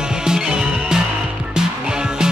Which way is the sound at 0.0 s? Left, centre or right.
Right.